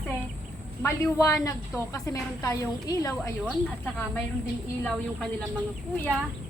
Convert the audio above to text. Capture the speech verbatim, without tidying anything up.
Kasi maliwanag to kasi meron tayong ilaw ayon at saka mayroon din ilaw yung kanilang mga kuya.